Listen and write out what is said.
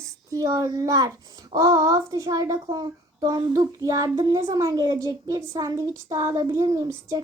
İstiyorlar. Of, dışarıda donduk. Yardım ne zaman gelecek? Bir sandviç daha alabilir miyim? Sıcak.